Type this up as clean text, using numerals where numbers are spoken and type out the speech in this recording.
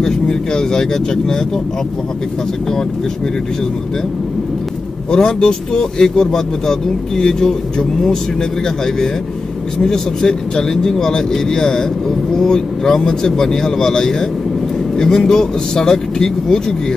कश्मीर का जायका चखना है तो आप वहाँ पे खा सकते हो, वहाँ कश्मीरी डिशेस मिलते हैं। और हाँ दोस्तों, एक और बात बता दूं कि ये जो जम्मू श्रीनगर का हाईवे है, इसमें जो सबसे चैलेंजिंग वाला एरिया है वो रामबन से बनिहाल वाला ही है। इवन दो सड़क ठीक हो चुकी है।